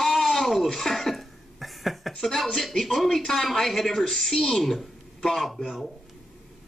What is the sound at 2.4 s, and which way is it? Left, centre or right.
A man's voice, centre.